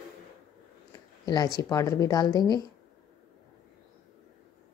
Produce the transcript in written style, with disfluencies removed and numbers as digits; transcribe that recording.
इलायची पाउडर भी डाल देंगे।